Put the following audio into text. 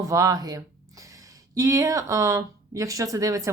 І якщо це дивиться